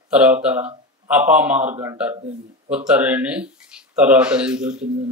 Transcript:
తర్వాత అపామార్గ్ అంటారు దీన్ని, ఉత్తరేణి. తర్వాత ఇది వచ్చింది.